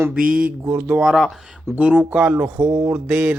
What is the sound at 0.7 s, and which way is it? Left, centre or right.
Speech, right.